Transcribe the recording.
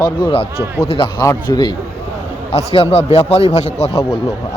স্বর্গরাজ্য প্রতিটা হাট জুড়েই। আজকে আমরা ব্যাপারী ভাষায় কথা বলবো।